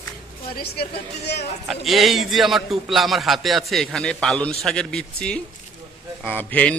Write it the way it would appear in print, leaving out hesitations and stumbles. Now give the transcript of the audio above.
পরিষ্কার করতে। আর এই যে আমার টুপলা আমার হাতে আছে, এখানে পালং শাকের বিচি,